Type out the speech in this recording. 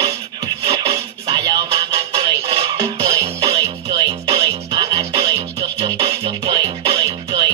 Sayaw mga choy, choy, choy, choy, choy, mga choy, choy, choy, choy, choy, choy, choy.